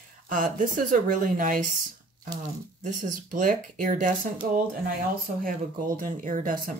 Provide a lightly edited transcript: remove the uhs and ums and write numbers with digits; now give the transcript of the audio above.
This is a really nice, this is Blick Iridescent Gold, and I also have a golden iridescent